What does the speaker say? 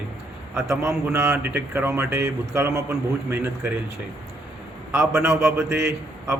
આ તમામ ગુના ડિટેક્ટ કરવા માટે ભૂતકાળમાં પણ બહુ જ મહેનત કરેલ છે. આ બનાવ બાબતે આ